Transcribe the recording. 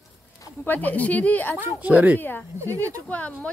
Mpatie Shiri achukue Sheri. Pia. Shiri chukua mmoja.